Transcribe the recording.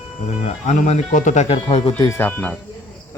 আনুমানিক কত টাকার ক্ষয়ক্ষতি হয়েছে আপনার?